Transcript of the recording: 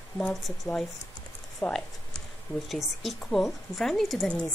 multiply 5, which is equal, rounding to the nearest.